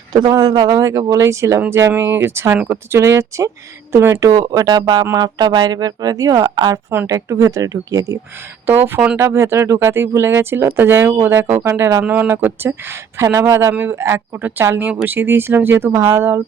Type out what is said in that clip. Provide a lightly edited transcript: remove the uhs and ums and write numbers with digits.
তো তোমাদের দাদাভাইকে বলেইছিলাম যে আমি স্নান করতে চলে যাচ্ছি, তুমি একটু ওটা বা মাপটা বাইরে বের করে দিও আর ফোনটা একটু ভেতরে ঢুকিয়ে দিও। তো ফোনটা ভেতরে ঢুকাতেই ভুলে গেছিলো। তো যাই হোক, ও দেখো ওখানটায় রান্না বান্না করছে। ফেনা ভাত আমি এক কোটো চাল নিয়ে বসিয়ে দিয়েছিলাম, যেহেতু ভাত অল্প।